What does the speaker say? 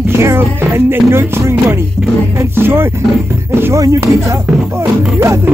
Care of and nurturing money and showing your kids how, oh, you have to.